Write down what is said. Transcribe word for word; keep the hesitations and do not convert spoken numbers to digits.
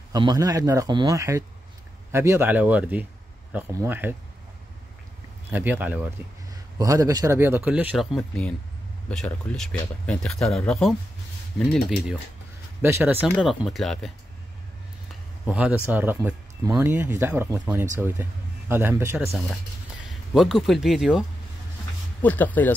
اما هنا عندنا رقم واحد أبيض على وردي، رقم واحد أبيض على وردي، وهذا بشرة بيضة كلش رقم اثنين، بشرة كلش بيضة. فين تختار الرقم من الفيديو. بشرة سمراء رقم ثلاثة، وهذا صار رقم ثمانية. إيش دعوة رقم ثمانية مسويته؟ هذا هم بشرة سمراء. وقف الفيديو والتقطيع.